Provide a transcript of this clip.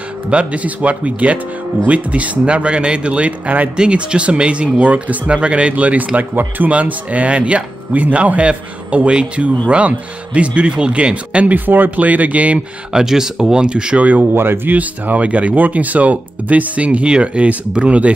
But this is what we get with the Snapdragon 8 Elite, and I think it's just amazing work. The Snapdragon 8 Elite is like, what, 2 months, and yeah, we now have a way to run these beautiful games. And before I play the game, I just want to show you what I've used, how I got it working. So this thing here is Bruno.